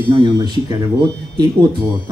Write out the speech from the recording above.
Nagyon nagy sikere volt, én ott voltam.